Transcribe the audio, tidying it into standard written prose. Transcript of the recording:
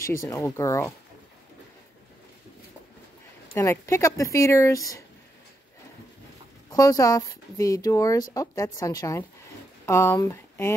She's an old girl. Then I pick up the feeders, close off the doors. Oh, that's sunshine.